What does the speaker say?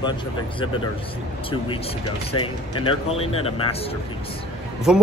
Bunch of exhibitors 2 weeks ago saying, and they're calling it a masterpiece. Vamos.